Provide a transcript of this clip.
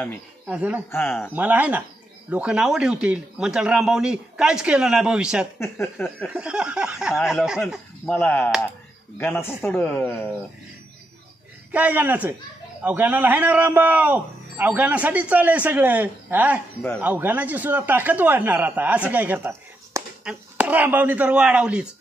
आम्ही. असं ना? हा. मला आहे ना, लोक नावं ठेवतील, म्हणताल रामभाऊनी काहीच केलं नाही भविष्यात. आयला पण मला गणाच थोडं. काय गाण्याचं? अहो गाण्याला आहे ना रामभाऊ, अहो गाण्यासाठीच चाललंय सगळं. हा. बरं. अहो गाण्याची सुद्धा ताकद वाढणार आता, असं काय करतात. आणि रामभाऊनी तर वाढवलीच.